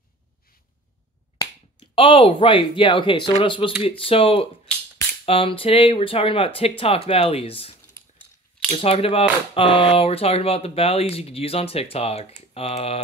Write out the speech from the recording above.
Oh, right. Yeah, okay. So what I was supposed to be... So, today we're talking about TikTok Ballies. We're talking about the ballies you could use on TikTok.